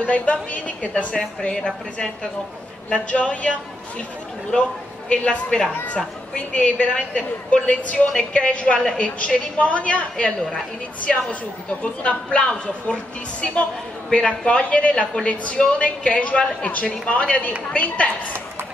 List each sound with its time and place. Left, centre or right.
0.0 s a woman's voice: left
3.1 s a woman's voice: left
5.1 s a woman's voice: left
8.7 s a woman's voice: centre
9.0 s a woman's voice: left
11.8 s a woman's voice: left